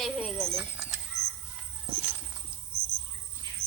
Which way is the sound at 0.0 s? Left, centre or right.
Centre.